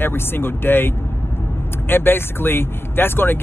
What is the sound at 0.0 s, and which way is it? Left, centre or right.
Speech, left.